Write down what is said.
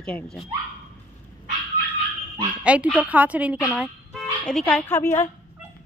একজন। এই তুই তোর খাওয়া ছেড়ে এলি কেন? আয় এদিকে আয়, খাবি আয়।